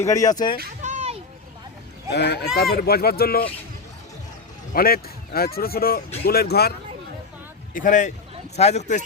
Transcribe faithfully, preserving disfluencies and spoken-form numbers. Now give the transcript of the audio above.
গাড়ি আছে, আহ, তারপরে বসবার জন্য অনেক আহ, ছোট ছোট দোলের ঘর এখানে ছায়াযুক্ত।